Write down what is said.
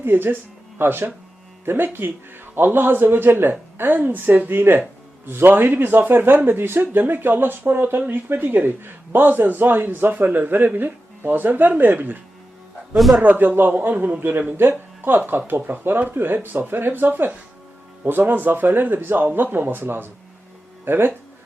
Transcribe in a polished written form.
Diyeceğiz? Haşa. Demek ki Allah Azze ve Celle en sevdiğine zahiri bir zafer vermediyse demek ki Allah Subhanahu ve Teala'nın hikmeti gereği. Bazen zahiri zaferler verebilir, bazen vermeyebilir. Ömer radıyallahu anh'unun döneminde kat kat topraklar artıyor. Hep zafer, hep zafer. O zaman zaferler de bizi aldatmaması lazım. Evet.